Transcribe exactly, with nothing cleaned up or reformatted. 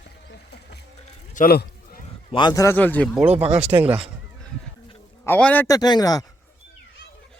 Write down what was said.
চলো, মাছ ধরা চলছে, বড় পাঙাশ ট্যাংরা, আবার একটা ট্যাংরা।